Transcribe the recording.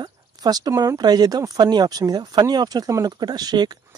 First మనం try చేద్దాం funny option మీద. ఫన్నీ ఆప్షన్స్లో మనకు ఇక్కడ షేక్.